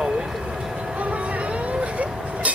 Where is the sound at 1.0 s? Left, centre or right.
Right.